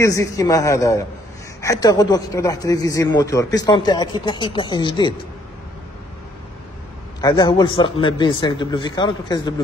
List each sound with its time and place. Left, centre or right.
0.0 s a man's voice: centre
7.2 s a man's voice: centre